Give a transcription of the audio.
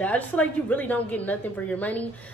I just feel like you really don't get nothing for your money.